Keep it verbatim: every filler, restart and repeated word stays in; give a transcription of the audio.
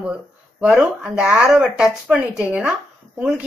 வரும். அந்த ஆரோவை டச் பண்ணிட்டீங்கன்னா உங்களுக்கு.